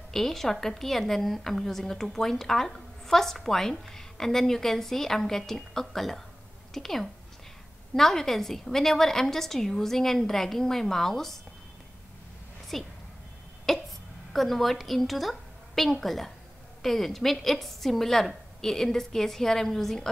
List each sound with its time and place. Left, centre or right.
0.1 s a woman's voice: centre
12.7 s a woman's voice: centre
13.7 s a sound: centre
16.8 s a woman's voice: centre